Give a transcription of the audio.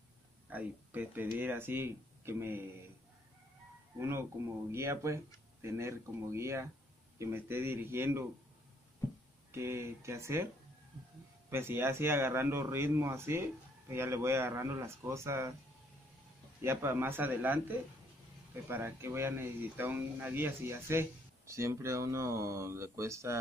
Ay, pues pedir así que me, uno como guía, pues, tener como guía que me esté dirigiendo qué hacer. Pues si ya así agarrando ritmo así, pues ya le voy agarrando las cosas. Ya para más adelante, pues para qué voy a necesitar una guía si ya sé. Siempre a uno le cuesta.